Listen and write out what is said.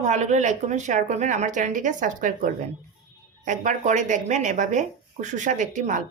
ভালো লাগলে like, comment, share করবেন, আমার চ্যানেলটিকে সাবস্ক্রাইব করবেন। একবার করে দেখবেন এভাবে খুব সুস্বাদ একটি মাল।